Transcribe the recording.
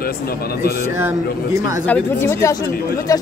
Essen, auf der anderen Seite. Ich gehe mal, also Aber die wird ja schon.